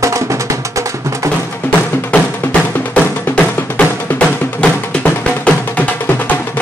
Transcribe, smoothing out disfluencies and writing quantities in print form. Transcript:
(no speech)